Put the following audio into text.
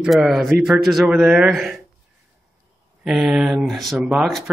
V-perches over there, and some box